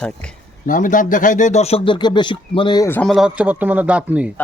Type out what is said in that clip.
থাক। না, আমি দাঁত দেখাই দিই দর্শকদেরকে, বেশি মানে ঝামেলা হচ্ছে বর্তমানে দাঁত নিয়ে।